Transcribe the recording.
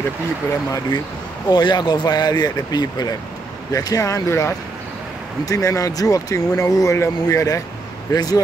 Di people dem a do it. Oh, yuh a go violate di people dem. Yuh cyaan do dat. Dem ting deh nuh joke ting, wi nuh roll dem way deh. Yuh see?